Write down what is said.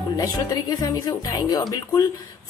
Natural तरीके से हम इसे उठाएंगे और बिल्कुल।